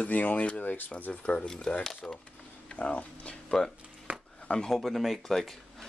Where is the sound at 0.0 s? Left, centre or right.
Left.